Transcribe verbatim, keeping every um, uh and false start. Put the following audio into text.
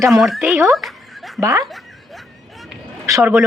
মর্তেই হোক বা স্বর্গলোক।